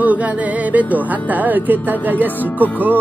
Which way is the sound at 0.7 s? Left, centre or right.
Right.